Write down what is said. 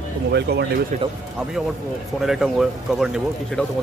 তো mobile cover নেবে সেটাও, আমিও আমার ফোনের একটা মোবাইল কভার নেবো, তো সেটাও তোমাদের।